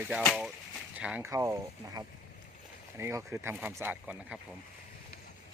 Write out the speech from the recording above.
จะเอาช้างเข้านะครับ อันนี้ก็คือทำความสะอาดก่อนนะครับผม